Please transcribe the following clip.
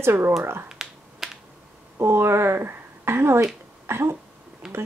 It's Aurora. Or, I don't know, like, I don't